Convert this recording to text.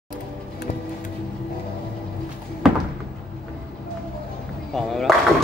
Faen, det er bra.